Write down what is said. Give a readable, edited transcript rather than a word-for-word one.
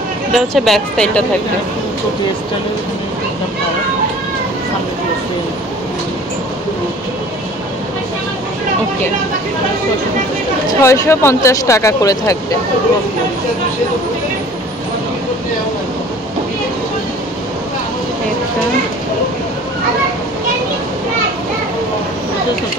এটা হচ্ছে ব্যাক সাইডটা থাকবে। ওকে, 650 টাকা করে থাকবে। একটা।